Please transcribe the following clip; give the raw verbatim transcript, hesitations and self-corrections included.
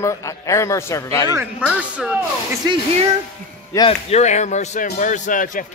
Mer- Aaron Mercer, everybody. Aaron Mercer? Is he here? Yeah, you're Aaron Mercer, and where's uh, Jeff?